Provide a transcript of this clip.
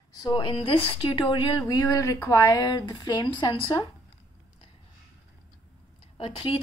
So in this tutorial we will require the flame sensor, a